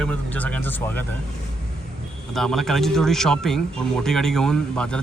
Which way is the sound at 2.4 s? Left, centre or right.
Centre.